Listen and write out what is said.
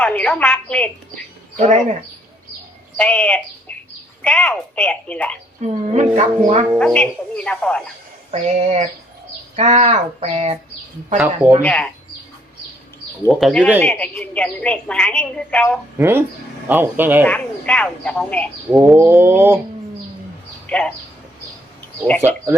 นี่เรามักเลข ตัวใดแม่ 898 นี่แหละ มันกลับหัว แล้วแม่นตัวนี้นะพ่อน่ะ 898 ครับผม จ้ะ โอ้ ก็อยู่ได้ แม่ก็ยืนยันเลขมหาเฮงคือเก่า หืม เอ้า จังได๋ 319 นี่จ้ะของแม่ โอ้ จ้ะ โอ้